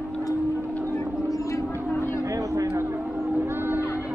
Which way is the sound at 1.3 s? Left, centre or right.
Left.